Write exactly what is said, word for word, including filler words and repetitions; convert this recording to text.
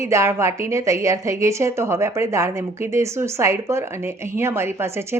દાળ વાટીને તૈયાર થઈ ગઈ છે, તો હવે આપણે દાળને મૂકી દઈશું સાઈડ પર. અને અહીંયા મારી પાસે છે.